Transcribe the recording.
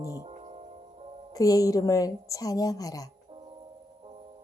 그의 이름을 찬양하라.